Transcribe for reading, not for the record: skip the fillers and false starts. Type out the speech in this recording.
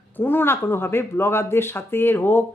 কোনো না কোনোভাবে ব্লগারদের সাথে হোক।